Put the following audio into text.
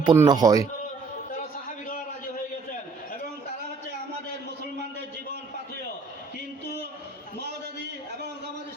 সম্পন্ন হয়। তারা সাহাবীগণ রাজি হয়ে গেছেন এবং তারা হচ্ছে আমাদের মুসলমানদের জীবন পাথেয়। কিন্তু মওদুদী এবং জামাত।